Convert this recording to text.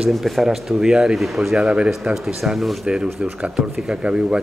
De empezar a estudiar y despois ya de haber estado estes anos, de os 14 que acabé o.